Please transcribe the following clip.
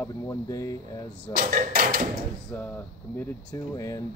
In one day as committed to, and